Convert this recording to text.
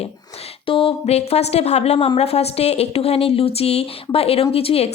তো ব্রেকফাস্টে ভাবলাম আমরা ফার্স্টে একটুখানি লুচি বা এরম কিছু।